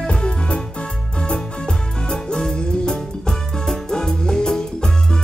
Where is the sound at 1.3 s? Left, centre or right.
Centre.